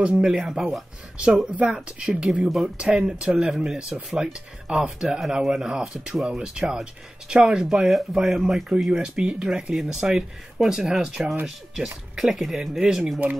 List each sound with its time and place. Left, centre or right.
0.0 s speech: centre